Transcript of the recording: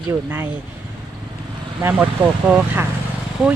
อยู่ใน แม่มดโกโก้ค่ะ ผู้